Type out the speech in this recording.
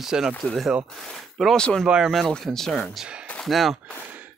Sent up to the hill, but also environmental concerns. Now,